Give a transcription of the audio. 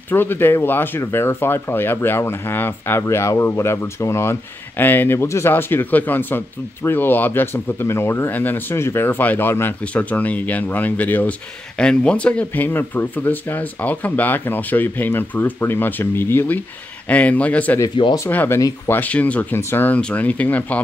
Throughout the day, we'll ask you to verify probably every hour and a half, every hour, whatever's going on. And it will just ask you to click on some three little objects and put them in order. And then as soon as you verify, it automatically starts earning again, running videos. And once I get payment proof for this, guys, I'll come back and I'll show you payment proof pretty much immediately. And like I said, if you also have any questions or concerns or anything that pops